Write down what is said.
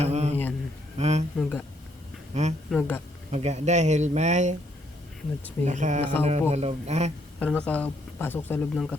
Ano yan? Ha? Maga. Ha? Maga. Maga dahil may That's may nakaupo. Ano sa loob. Ha? Parang nakapasok sa loob ng.